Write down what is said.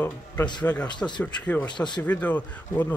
Pre svega, šta si očekivao, šta si video u odnosu